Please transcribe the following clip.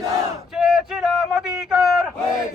চেয়েছিলাম অধিকার।